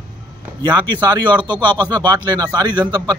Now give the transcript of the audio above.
यहाँ की सारी औरतों को आपस में बांट लेना, सारी धन संपत्ति।